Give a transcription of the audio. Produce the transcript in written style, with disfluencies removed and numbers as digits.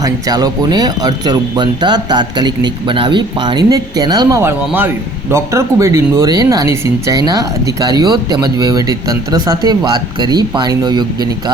વાહન ચાલકોને અડચણરૂપ બનતા તાત્કાલિક નિક બનાવી પાણીને કેનાલમાં વાળવામાં આવ્યું. ડોક્ટર કુબેર ડિંડોરે નાની સિંચાઈના અધિકારીઓ તેમજ વહીવટી તંત્ર સાથે વાત કરી પાણીનો યોગ્ય નિકાલ.